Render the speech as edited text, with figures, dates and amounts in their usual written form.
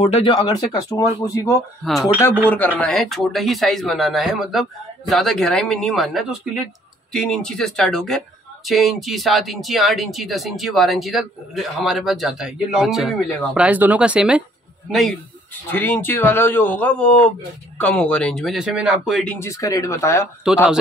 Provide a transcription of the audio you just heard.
छोटे जो अगर से कस्टमर को उसी को छोटा बोर करना है, छोटा ही साइज बनाना है, मतलब ज्यादा गहराई में नहीं मानना है, तो उसके लिए 3 इंची से स्टार्ट होके 6 इंची, 7 इंची, 8 इंची, 10 इंची, 12 इंची तक हमारे पास जाता है। ये लॉन्ग में भी मिलेगा। प्राइस दोनों का सेम है? नहीं, 3 इंची वाला जो होगा वो कम होगा रेंज में। जैसे मैंने आपको 8 इंचेस का रेट बताया। 2000।